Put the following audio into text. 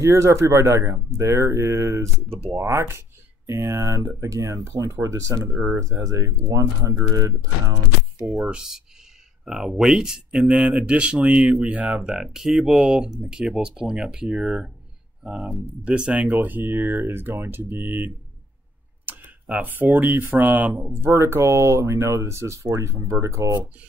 Here's our free body diagram. There is the block, and again, pulling toward the center of the earth, it has a 100-pound force weight. And then additionally, we have that cable, and the cable is pulling up here. This angle here is going to be 40 from vertical, and we know this is 40 from vertical.